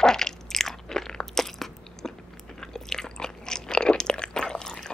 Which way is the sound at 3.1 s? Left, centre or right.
Left.